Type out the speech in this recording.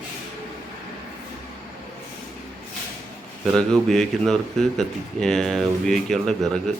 വിറക് ഉപയോഗിക്കുന്നവർക്ക് ഉപയോഗിക്കാനുള്ള വിറക്.